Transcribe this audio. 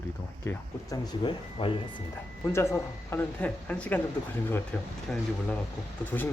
이동할게요. 꽃장식을 완료했습니다. 혼자서 하는데 1시간 정도 걸린 것 같아요. 어떻게 하는지 몰라갖고 또 조심.